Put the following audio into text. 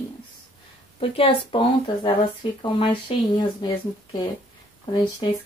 Porque as pontas, elas ficam mais cheinhas mesmo, porque quando a gente tem esse